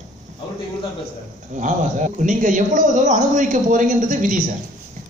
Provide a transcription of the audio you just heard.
அவர்கிட்ட இவர் தான் பேசுறாரு. ஆமாம் சார், நீங்கள் எவ்வளோ தூரம் அனுபவிக்க போறீங்கன்றது விதி சார்.